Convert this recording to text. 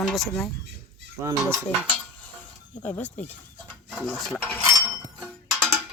बसत नाही. पाना. बसतोय. हे काय बसतोय की? बसला.